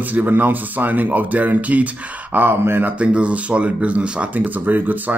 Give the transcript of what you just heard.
City have announced the signing of Darren Keet. Ah, man, I think this is a solid business. I think it's a very good signing.